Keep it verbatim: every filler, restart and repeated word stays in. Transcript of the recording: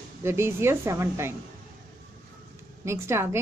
That is a seven time. Next again.